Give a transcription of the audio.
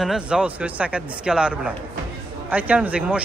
Заводской sakat diskalari bilan. Aytganimizdek.